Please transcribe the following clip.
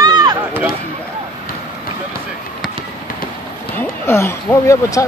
Well, we have a tie.